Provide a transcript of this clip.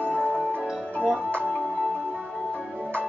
What?